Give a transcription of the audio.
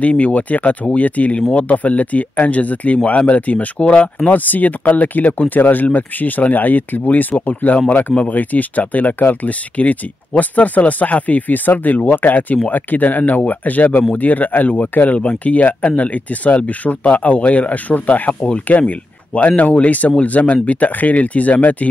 وثيقة هويتي للموظفة التي أنجزت لي معاملتي مشكورة. ناض السيد قال لك إلا كنت راجل ما تمشيش، راني عيطت البوليس وقلت لهم راك ما بغيتيش تعطي la carte لل sécurité. واسترسل الصحفي في سرد الواقعة مؤكدا أنه أجاب مدير الوكالة البنكية أن الاتصال بالشرطة أو غير الشرطة حقه الكامل، وأنه ليس ملزما بتأخير التزاماته.